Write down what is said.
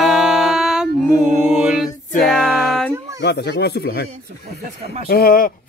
Mulți ani! Gata, și acum suflă, hai.